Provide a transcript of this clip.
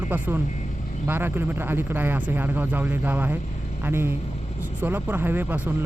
पासून 12 किलोमीटर अलीकडं आहे असं हे आडगाव जावळे गाव आहे आणि सोलापूर हायवेपासून.